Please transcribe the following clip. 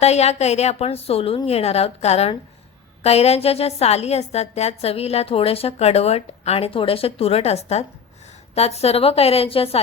आता या कैऱ्या आपण सोलून घेणार आहोत, कारण कैऱ्यांच्या ज्या साली असतात त्या चवीला थोड्याशा कडवट आणि थोड्याशा तुरट असतात. त्यात सर्व कैऱ्यांच्या साली.